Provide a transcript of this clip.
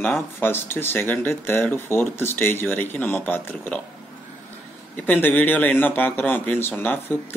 First, second, third, fourth stage வரைக்கும் நம்ம பார்த்துருக்குறோம். இப்போ இந்த வீடியோவில் என்ன பார்க்குறோம் அப்படின்னு சொன்னால், ஃபிஃப்த்.